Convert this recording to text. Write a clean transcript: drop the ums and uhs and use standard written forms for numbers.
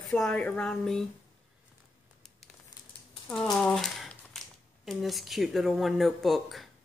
Fly around me. Oh, in this cute little one notebook.